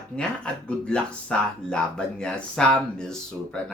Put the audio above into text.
Niya at good luck sa laban niya sa Miss Supra.